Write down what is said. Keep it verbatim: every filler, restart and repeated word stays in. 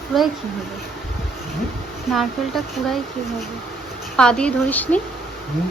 কুড়াই কিভাবে নারকেলটা? কুড়াই কিভাবে? পা দিয়ে ধরিসনি?